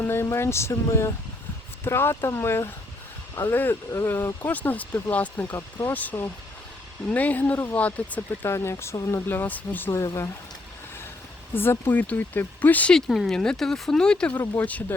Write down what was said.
Найменшими втратами. Але кожного співвласника прошу не ігнорувати це питання, якщо воно для вас важливе. Запитуйте, пишіть мені, не телефонуйте в робочий день.